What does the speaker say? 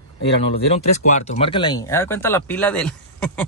Mira, nos los dieron 3/4. Márcala ahí. Haz cuenta la pila del...